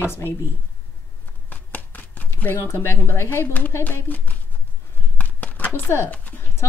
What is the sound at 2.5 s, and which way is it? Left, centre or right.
A woman's voice, left.